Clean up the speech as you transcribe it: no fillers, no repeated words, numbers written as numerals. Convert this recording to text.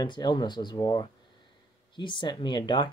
Illnesses War. He sent me a